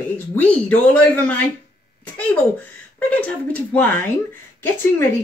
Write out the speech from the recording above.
It's weed all over my table. We're going to have a bit of wine, getting ready.